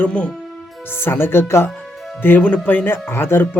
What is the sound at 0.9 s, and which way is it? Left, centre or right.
Speech, left.